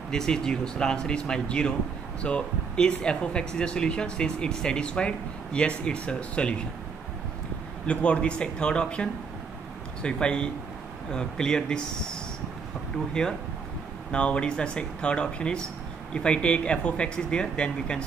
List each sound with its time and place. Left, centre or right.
0.1 s speech: centre
7.8 s speech: centre